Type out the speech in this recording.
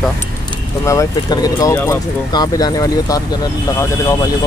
तो मैं भाई फिट करके दिखाऊँ कौन से कहाँ पे जाने वाली है तार, जरा लगा के दिखाओ भाइयों को।